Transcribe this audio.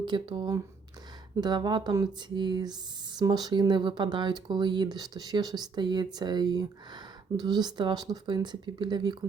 То дрова там ці з машини випадають, коли їдеш, то ще щось стається. І дуже страшно, в принципі, біля вікон.